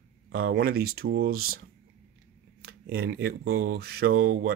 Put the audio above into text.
One of these tools, and it will show what